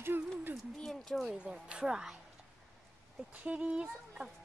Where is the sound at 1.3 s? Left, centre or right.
Centre.